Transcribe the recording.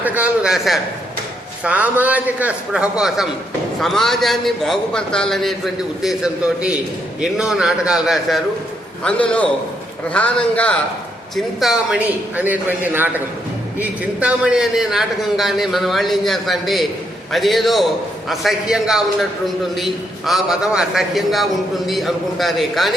నాటకాలు రాశారు. సామాజిక స్పృహ కోసం సమాజాన్ని బాగుపరచాలనేటువంటి ఉద్దేశంతో ఎన్నో నాటకాలు రాశారు. అందులో ప్రధానంగా చింతామణి అనేటువంటి నాటకం. ఈ చింతామణి అనే నాటకంగానే మన వాళ్ళు ఏం చేస్తారంటే అదేదో అసహ్యంగా ఉన్నట్టుంటుంది, ఆ పదం అసహ్యంగా ఉంటుంది అనుకుంటారే కానీ.